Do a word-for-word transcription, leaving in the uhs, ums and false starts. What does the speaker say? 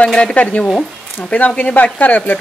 ഭയങ്കരമായിട്ട് കരിഞ്ഞു പോകും. അപ്പോൾ നമുക്കിനി ബാക്കി കറിവേപ്പില.